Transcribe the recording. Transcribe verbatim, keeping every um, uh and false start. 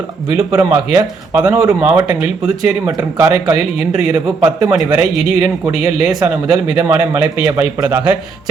விழுப்புரம் ஆகிய பதினோரு மாவட்டங்களில், புதுச்சேரி மற்றும் காரைக்காலில் இன்று இரவு பத்து மணி வரை இடியுடன் கூடிய லேசான முதல் மிதமான மழை பெய்ய வாய்ப்புள்ளதாக.